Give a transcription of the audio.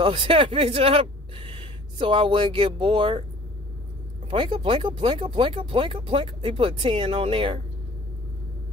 That bitch up so I wouldn't get bored. Plinka, plinka, plinka, plinka, plinka, plinka. He put 10 on there.